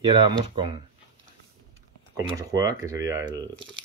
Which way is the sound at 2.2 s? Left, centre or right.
Centre.